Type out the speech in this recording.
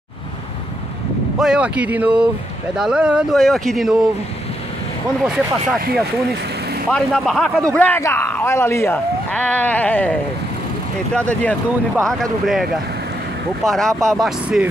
Olha eu aqui de novo, pedalando, olha eu aqui de novo. Quando você passar aqui em Antunes, pare na Barraca do Brega. Olha ela ali, ó. É. Entrada de Antunes, Barraca do Brega. Vou parar para abastecer.